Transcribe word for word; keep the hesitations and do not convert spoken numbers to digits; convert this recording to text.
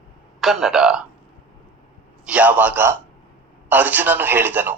Kannada. ಯಾವಾಗ ಅರ್ಜುನನು ಹೇಳಿದನು.